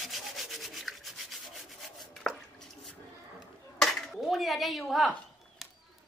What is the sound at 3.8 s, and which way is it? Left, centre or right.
Dishes, centre.